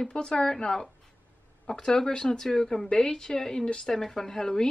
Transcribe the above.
Potter, nou, oktober is natuurlijk een beetje in de stemming van Halloween.